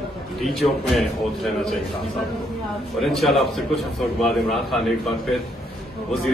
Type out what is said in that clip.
D चौक में oath लेना चाहिए खान साहब को और इंशाअल्लाह आपसे कुछ हफ्तों के बाद इमरान खान एक बार फिर वज़ीर।